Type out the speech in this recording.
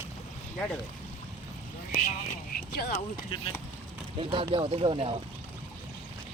ચાલ આવું. તાર બે હોતે ને આવો.